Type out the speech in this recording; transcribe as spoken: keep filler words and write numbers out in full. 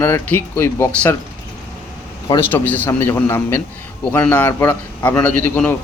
আপনারা ঠিক ওই বক্সার ফরেস্ট অফিসের সামনে যখন নামবেন, ওখানে নামার পর আপনারা যদি কোনো।